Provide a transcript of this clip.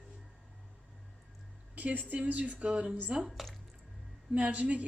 Kestiğimiz yufkalarımıza mercimek